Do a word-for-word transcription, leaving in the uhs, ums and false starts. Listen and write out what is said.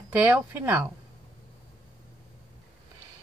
Até o final.